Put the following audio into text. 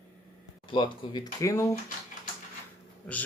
Платку відкинув.